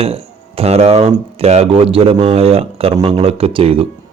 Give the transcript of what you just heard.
ധാരാളം ത്യാഗോജ്വലമായ കർമ്മങ്ങളൊക്കെ ചെയ്തു.